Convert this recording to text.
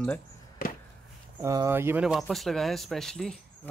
है। ये मैंने वापस लगाया है स्पेशली।